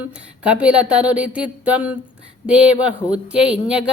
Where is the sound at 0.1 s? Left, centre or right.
Centre.